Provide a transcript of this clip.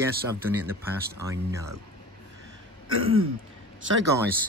Yes, I've done it in the past, I know. So guys,